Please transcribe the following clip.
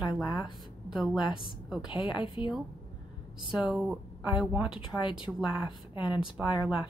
I laugh, the less okay I feel. So I want to try to laugh and inspire laughter.